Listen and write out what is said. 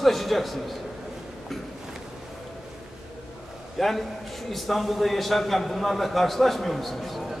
Karşılaşacaksınız. Yani şu İstanbul'da yaşarken bunlarla karşılaşmıyor musunuz?